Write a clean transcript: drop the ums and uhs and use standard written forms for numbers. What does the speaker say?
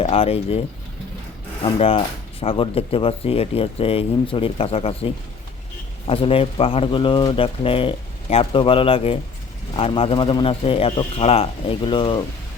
আর এই যে আমরা সাগর দেখতে পাচ্ছি, এটি হচ্ছে হিমছড়ির কাছাকাছি। আসলে পাহাড়গুলো দেখলে এত ভালো লাগে, আর মাঝে মাঝে মনে হচ্ছে এত খাড়া এগুলো।